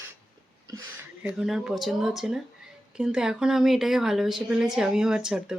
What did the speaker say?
এখন আর পছন্দ হচ্ছে না, কিন্তু এখন আমি এটাকে ভালোবেসে ফেলেছি, আমিও আর ছাড়তে।